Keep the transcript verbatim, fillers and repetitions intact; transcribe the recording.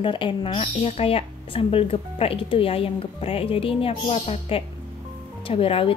Enak ya, kayak sambal geprek gitu ya, ayam geprek. Jadi ini aku pakai cabai rawit.